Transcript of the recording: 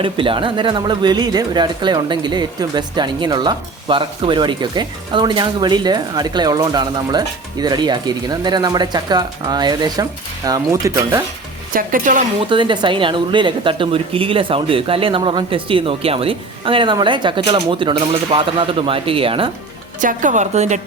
അടുപ്പിലാണ്. അന്നേരം നമ്മൾ വെളിയിൽ ഒരു അടുക്കള ഉണ്ടെങ്കിൽ ഏറ്റവും ബെസ്റ്റാണ് ഇങ്ങനെയുള്ള വറക്ക് പരിപാടിക്കൊക്കെ. അതുകൊണ്ട് ഞങ്ങൾക്ക് വെളിയിൽ അടുക്കള ഉള്ളതുകൊണ്ടാണ് നമ്മൾ ഇത് റെഡിയാക്കിയിരിക്കുന്നത്. അന്നേരം നമ്മുടെ ചക്ക ഏകദേശം മൂത്തിട്ടുണ്ട്. ചക്കച്ചുള മൂത്തതിന്റെ സൈനാണ് ഉരുളിയിലൊക്കെ തട്ടുമ്പോൾ ഒരു കിലുകിലെ സൗണ്ട് കേൾക്കും. അല്ലെങ്കിൽ നമ്മൾ ഒരെണ്ണം ടെസ്റ്റ് ചെയ്ത് നോക്കിയാൽ മതി. അങ്ങനെ നമ്മുടെ ചക്കച്ചുള മൂത്തിട്ടുണ്ട്. നമ്മളത് പാത്രത്തിനകത്തോട്ട് മാറ്റുകയാണ്. ചക്ക വറുത്തതിന്റെ